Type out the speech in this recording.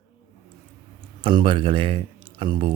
அன்பர்களே, அன்பு.